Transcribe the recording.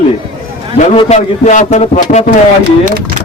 ಜಗಳೂರು ತಾಲೂಕು ಇತಿಹಾಸದಲ್ಲಿ ಪ್ರಪ್ರಥಮವಾಗಿ.